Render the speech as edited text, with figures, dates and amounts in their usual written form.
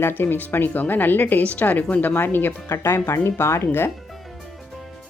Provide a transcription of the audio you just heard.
எல்லாத்தையும் மிக்ஸ் பண்ணிக்கோங்க. நல்ல டேஸ்ட்டாக இருக்கும். இந்த மாதிரி நீங்கள் கட்டாயம் பண்ணி பாருங்கள்.